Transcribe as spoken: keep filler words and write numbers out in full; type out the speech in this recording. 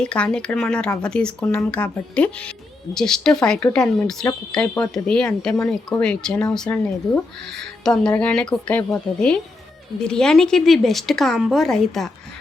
కానీ ఇక్కడ మనం రవ్వ తీసుకున్నాం కాబట్టి just five to ten మినిట్స్లో కుక్ అయిపోతుంది. అంతే, మనం ఎక్కువ వెయిట్ చేయని అవసరం లేదు, తొందరగానే కుక్ అయిపోతుంది. బిర్యానీకి the best combo raita.